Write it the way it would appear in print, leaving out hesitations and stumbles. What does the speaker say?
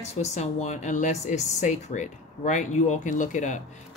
With someone unless it's sacred, right? You all can look it up.